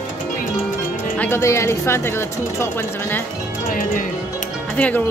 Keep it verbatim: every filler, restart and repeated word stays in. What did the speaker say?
I got the elephant, I got the two top ones a minute. Oh, you do. I think I got all.